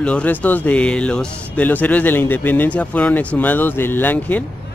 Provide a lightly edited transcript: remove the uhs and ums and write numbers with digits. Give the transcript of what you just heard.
Los restos de los héroes de la independencia fueron exhumados del Ángel.